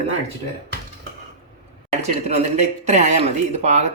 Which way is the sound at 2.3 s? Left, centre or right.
Right.